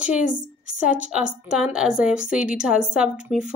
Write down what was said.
Purchase such a stand. As I have said, it has served me for